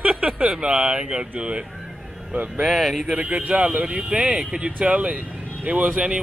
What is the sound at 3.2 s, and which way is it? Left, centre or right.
A man's voice, right.